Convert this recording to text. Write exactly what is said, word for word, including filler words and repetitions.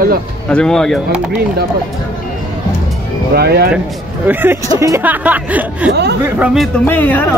Kasi mo agad. Ang green dapat. Brian. From me to me, ano?